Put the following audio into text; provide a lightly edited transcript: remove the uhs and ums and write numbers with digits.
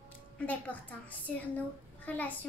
D'important sur nos relations.